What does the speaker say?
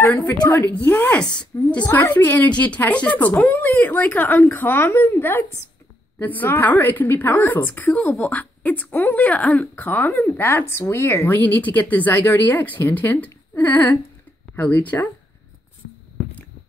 Burn for 200. Yes! What? Discard 3 energy, attach this Pokemon. Only like an uncommon, that's power. It can be powerful. That's cool, but it's only an uncommon? That's weird. Well, you need to get the Zygarde EX. Hint, hint. Hawlucha.